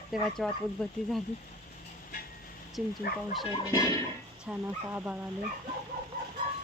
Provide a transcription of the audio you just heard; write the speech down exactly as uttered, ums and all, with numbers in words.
देवाच्या वात उदबत्ती झाली. चिमचिम पाऊस यायला लागला. छान असा आभाळ आले.